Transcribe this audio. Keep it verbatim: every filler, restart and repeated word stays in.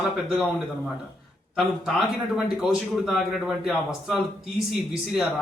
పెద్దగా ఉండేదన్నమాట. తను తాకినటువంటి, కౌశికుడు తాకినటువంటి ఆ వస్త్రాలు తీసి విసిరి ఆ.